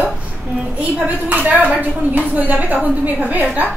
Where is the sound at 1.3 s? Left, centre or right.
Right.